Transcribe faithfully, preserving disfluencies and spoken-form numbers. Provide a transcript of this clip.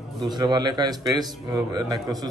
दूसरे वाले का स्पेस नेक्रोसिस।